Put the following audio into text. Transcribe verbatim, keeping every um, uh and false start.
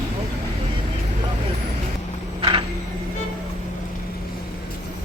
(no speech)